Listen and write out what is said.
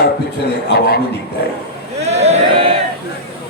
পিছনে আওয়ামী লীগ দায়ী।